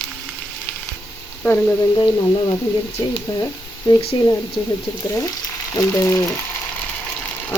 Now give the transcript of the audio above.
பாருங்கள், வெங்காயம் நல்லா வதங்கிருச்சு. இப்போ மிக்சியில் அரைச்சி வச்சுருக்கிற அந்த